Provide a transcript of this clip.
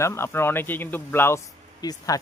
আপনারা অনেকেই কিন্তু ব্লাউজ পিস থাকে।